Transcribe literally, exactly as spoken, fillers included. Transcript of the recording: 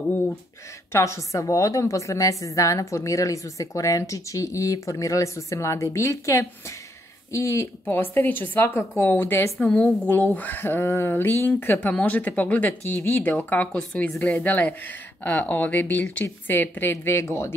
U čašu sa vodom. Posle mesec dana formirali su se korenčići i formirale su se mlade biljke. I postavit ću svakako u desnom uglu link, pa možete pogledati i video kako su izgledale ove biljčice pre dve godine.